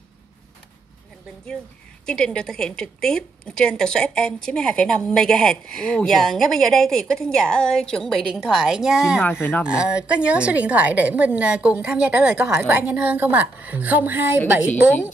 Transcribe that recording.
Bình Dương. Chương trình được thực hiện trực tiếp trên tần số FM 92,5 MHz. Và ngay bây giờ đây thì quý thính giả ơi, chuẩn bị điện thoại nha. 92,5 này. Có nhớ số điện thoại để mình cùng tham gia trả lời câu hỏi của anh nhanh hơn không ạ? 0274.